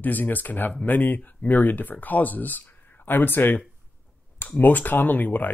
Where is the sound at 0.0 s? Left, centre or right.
Left.